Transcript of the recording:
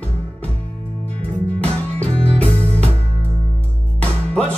But